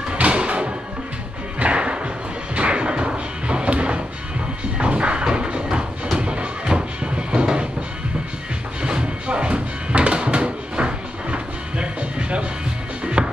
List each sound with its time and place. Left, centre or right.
0.1 s music: right
1.6 s thump: right
2.5 s music: right
5.2 s a sound: right
6.1 s music: right
8.8 s music: right